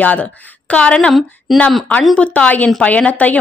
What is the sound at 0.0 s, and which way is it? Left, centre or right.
A woman's voice, left.